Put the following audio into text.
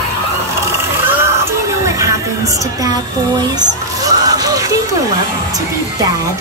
Do you know what happens to bad boys? They grow up to be bad.